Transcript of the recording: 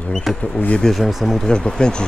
Żebym się to ujebie, żebym sobie mógł chociaż dokręcić.